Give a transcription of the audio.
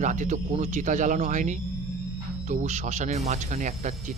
রাতে তো কোনো চিতা জ্বালানো হয়নি, তবু শ্মশানের মাঝখানে একটা চিতা।